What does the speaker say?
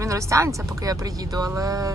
Він розтягнеться, поки я приїду, але.